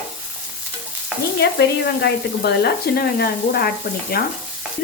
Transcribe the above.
நீங்கள் பெரிய வெங்காயத்துக்கு பதிலாக சின்ன வெங்காயம் கூட ஆட் பண்ணிக்கலாம்.